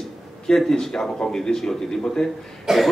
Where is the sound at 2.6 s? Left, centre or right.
Centre.